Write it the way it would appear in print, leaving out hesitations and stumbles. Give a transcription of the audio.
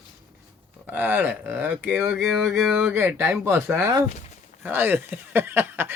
Okay okay okay okay, time pass.